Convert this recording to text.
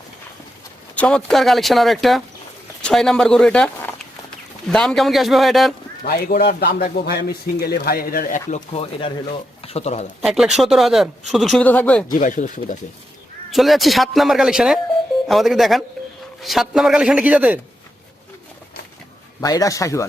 চমৎকার কালেকশন আর একটা 6 নাম্বার গরু এটা। দাম কেমন কি আসবে ভাই এটার? ভাই এগোড়ার দাম রাখবো ভাই আমি সিঙ্গেলে ভাই এটার 1 লক্ষ, এটার হলো 17,000। 1,17,000। সুযোগ সুবিধা থাকবে? জি ভাই, সুযোগ সুবিধা আছে। চলে যাচ্ছি 7 নাম্বার কালেকশনে, আমাদেরকে দেখান 7 নাম্বার কালেকশনটা কি জাতের? ভাই এটা শাহিওয়াল।